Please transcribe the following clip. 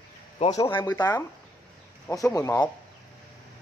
Con số 28, con số 11.